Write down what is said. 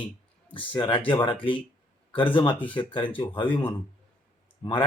राज्यभरातली कर्जमाफी शेतकऱ्यांची व्हावी म्हणून.